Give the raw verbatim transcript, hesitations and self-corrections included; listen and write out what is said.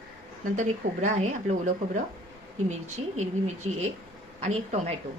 नंतर हे खोबरं आहे आपलं ओलं खोबरं, ही मिरची, हिरवी मिरची एक आणि एक टोमॅटो.